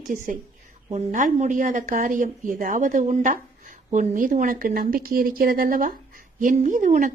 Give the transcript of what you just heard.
செய். உன்னால் முடியாத காரியம் ஏதாவது உண்டா? உன் மீது உனக்கு நம்பிக்கை இருக்கிறதல்லவா? என் மீது உனக்கு.